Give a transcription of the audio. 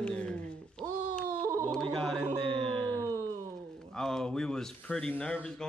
Ooh. What we got in there? Oh, we was pretty nervous going.